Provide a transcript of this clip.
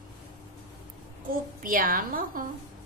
કૂપ્યામઃ.